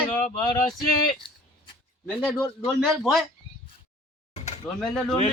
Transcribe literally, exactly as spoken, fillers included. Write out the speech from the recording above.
બરસે. મેલ દે ડોલ, ડોલ મેલ ભોય, ડોલ મેલ દે, ડોલ.